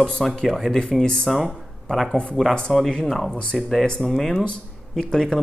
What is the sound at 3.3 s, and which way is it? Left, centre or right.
Speech, centre.